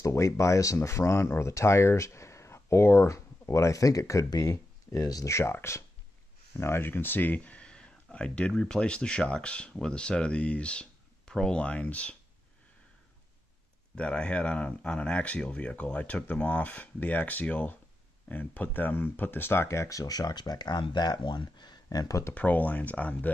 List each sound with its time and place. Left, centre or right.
0.0 s speech: left
4.4 s a sound: left
5.0 s speech: left
5.3 s speech: left; by 12.2 s centre
13.9 s speech: centre; by 21.7 s left
21.8 s speech: left
22.3 s speech: left